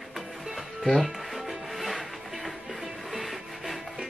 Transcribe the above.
Okay.